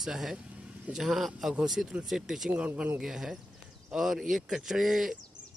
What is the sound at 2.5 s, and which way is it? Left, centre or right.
Speech, right.